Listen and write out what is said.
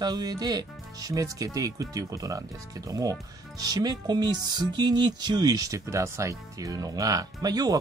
た上で締め付けていくっていうことなんですけども、締め込みすぎに注意してくださいっていうのが、要は。